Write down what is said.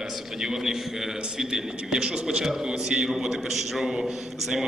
Світлодіодних світильників. Якщо спочатку цієї роботи першочергово займалися